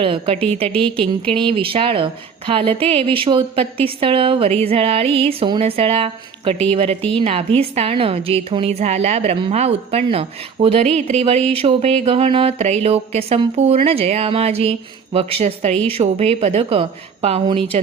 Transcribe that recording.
कटीतटी किंकिणी विशाळ, खालते विश्व उत्पत्ती स्थळ, वरी झळाळी सोनसळा, कटीवरती नाभिस्थान, जेथोणी झाला ब्रह्मा उत्पन्न, उदरी त्रिवळी शोभे गहन, त्रैलोक्य संपूर्ण जया माझी, वक्षस्थळी शोभे पदक, पाहुणी.